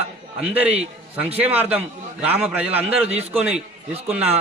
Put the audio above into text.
అందరి సంక్షేమార్థం గ్రామ ప్రజలందరూ తీసుకున్న.